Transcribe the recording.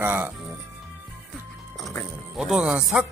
ら、お父さんサッ